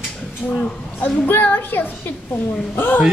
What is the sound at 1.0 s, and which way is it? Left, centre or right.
A child's voice, left.